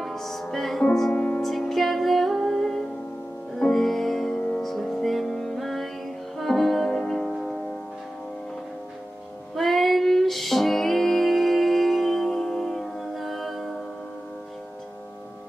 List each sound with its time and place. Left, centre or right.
0.0 s music: centre
1.1 s music: left
1.4 s music: centre
9.6 s music: centre